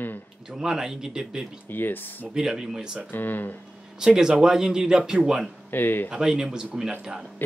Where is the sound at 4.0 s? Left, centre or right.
Centre.